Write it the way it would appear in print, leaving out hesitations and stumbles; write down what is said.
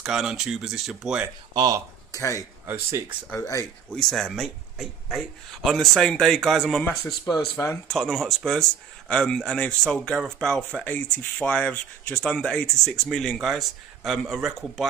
Going on, tubers? It's your boy RK0608. What you saying, mate? 8 8. On the same day, guys, I'm a massive Spurs fan, Tottenham Hotspurs, and they've sold Gareth Bale for 85, just under 86 million, guys. A record buy.